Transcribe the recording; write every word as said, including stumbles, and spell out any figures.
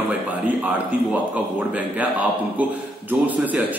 व्यापारी, आड़ती, वो आपका वोट बैंक है। आप उनको जो उसमें से अच्छे।